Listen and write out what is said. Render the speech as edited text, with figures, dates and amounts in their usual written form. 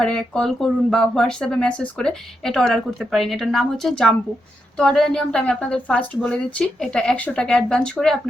Call করুন বা হোয়াটসঅ্যাপে মেসেজ করে এটা অর্ডার করতে পারেন। এটার নাম হচ্ছে জাম্বু। তো অর্ডারের নিয়মটা আমি আপনাদের ফার্স্ট বলে দিচ্ছি। এটা 100 টাকা অ্যাডভান্স করে আপনার।